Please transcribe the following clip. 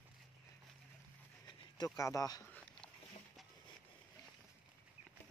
তো কাদা।